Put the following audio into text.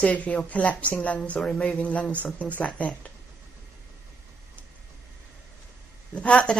Surgery or collapsing lungs or removing lungs and things like that. The part that